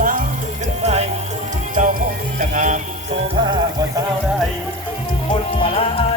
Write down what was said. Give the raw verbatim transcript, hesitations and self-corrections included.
ขึ้นใหม่ เจ้าคงจะงามโซภากว่าสาวใด บนปลา